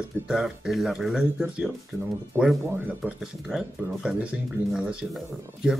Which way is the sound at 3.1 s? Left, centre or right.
Centre.